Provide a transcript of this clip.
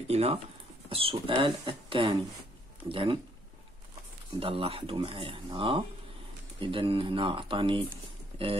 إلى السؤال الثاني. إذا لاحظوا معايا هنا، إذا هنا أعطاني.